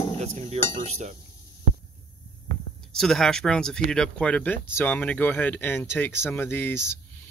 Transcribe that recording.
That's going to be our first step. So the hash browns have heated up quite a bit, so I'm going to go ahead and take some of these